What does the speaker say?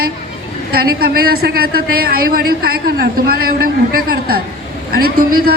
त्यांनी कमी जास्त केलं तर ते आई वडील काय करणार? तुम्हाला एवढे मोठे करतात आणि तुम्ही जर.